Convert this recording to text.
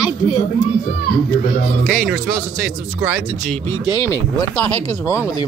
Kane, you're supposed to say subscribe to GB Gaming. What the heck is wrong with you,